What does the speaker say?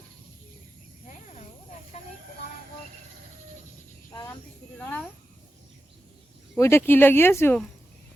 ওইটা কি লাগিয়েছো?